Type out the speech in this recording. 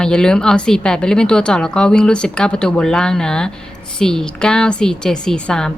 อย่าลืมเอา 48 ไปเล่นเป็นตัวเจาะแล้วก็วิ่งรุ่น19 ประตูบนล่างนะ 49 47 43